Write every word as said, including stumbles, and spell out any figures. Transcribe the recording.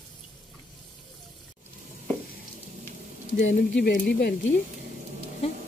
ज़ैनब की बेली भर गई।